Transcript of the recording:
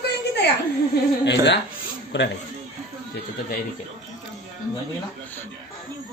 Yang kita ya. Eza, kurang lagi. Kita tegak dikit. Buat lah.